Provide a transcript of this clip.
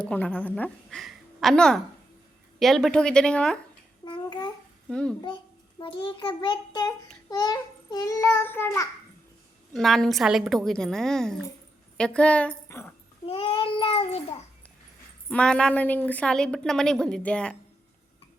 ಕೊಂಡಾನ ಅದನ್ನು. ಅನ್ನು, ಎಲ್ಲಿ ಬಿಟ್ಟು ಹೋಗಿದ್ದೆ ನಿಂಗವ? ನಂಗೆ ಮರೀಕ ಬಿಟ್ಟು ಇಲ್ಲ ಕಣ. ನಾನು ನಿಂಗೆ ಸಾಲಿಗೆ ಬಿಟ್ಟು ಹೋಗಿದ್ದೇನೆ ಯಾಕ? ನೇಲಾಗಿದ. ನಾನು ನಿಂಗೆ ಸಾಲಿಗೆ ಬಿಟ್ಟು ನಮ್ಮ ಮನೆಗೆ ಬಂದಿದ್ದೆ.